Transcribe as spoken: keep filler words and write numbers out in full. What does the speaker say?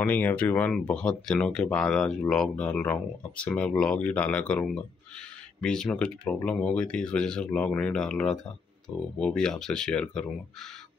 Morning everyone, बहुत दिनों के बाद आज व्लॉग डाल रहा हूँ। अब से मैं व्लॉग ही डाला करूँगा। बीच में कुछ प्रॉब्लम हो गई थी, इस वजह से व्लॉग नहीं डाल रहा था, तो वो भी आपसे शेयर करूँगा।